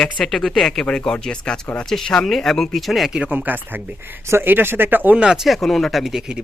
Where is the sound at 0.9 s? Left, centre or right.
Centre.